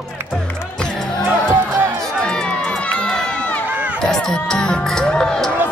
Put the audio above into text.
That's that dick.